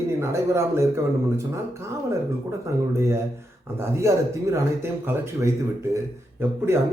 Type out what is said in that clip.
இனி நடைபெறாமல் இருக்க வேண்டும் என்று சொன்னால் காவலர்கள் கூட தங்களுடைய அந்த அதிகார திமிர் அனைத்தையும் கலற்றி வைத்துவிட்டு எப்படி.